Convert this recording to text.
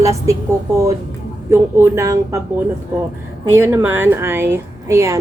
Plastic kuko yung unang pabunot ko. Ngayon naman ay, ayan.